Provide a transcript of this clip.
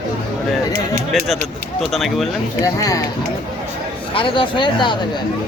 বেলচা তোতা নাকি বললেন? হ্যাঁ, 10,500 দেওয়া যাবে।